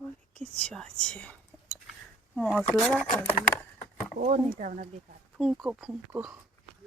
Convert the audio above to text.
অনেক কিছু আছে, মশলা রাখা। ও নিতে হবে না, বেকার। ফুঙ্কো ফুঙ্কো।